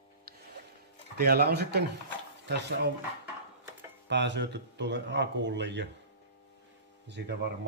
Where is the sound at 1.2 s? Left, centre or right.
Right.